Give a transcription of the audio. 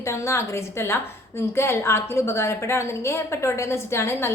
കിട്ടണമെന്ന് ആഗ്രഹിച്ചിട്ടല്ല, നിങ്ങൾക്ക് ആർക്കെങ്കിലും ഉപകാരപ്പെടുകയാണെന്നുണ്ടെങ്കിൽ പെട്ടോട്ടെ എന്ന് വെച്ചിട്ടാണ്.